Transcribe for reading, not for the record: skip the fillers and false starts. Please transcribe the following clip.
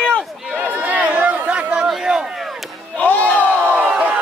Neil!